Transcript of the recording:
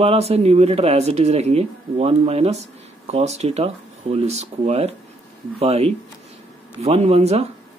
दोबारा से numerator as it is रखेंगे, 1 minus cos theta whole square by 1 1 जा।